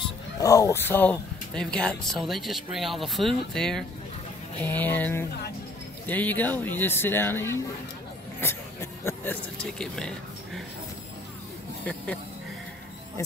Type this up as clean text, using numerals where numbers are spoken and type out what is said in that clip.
Oh, so they just bring all the food there, and there you go. You just sit down and eat. That's the ticket, man. And